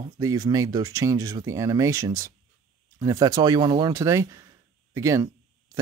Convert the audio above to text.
that you've made those changes with the animations. And if that's all you want to learn today, again,